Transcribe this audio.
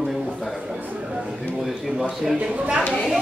Me gusta la casa, debo decirlo así.